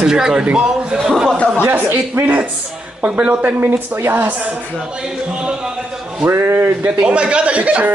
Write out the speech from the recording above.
Recording. Yes, 8 minutes! Pag below 10 minutes to, yes! We're getting Oh my God, are you gonna picture.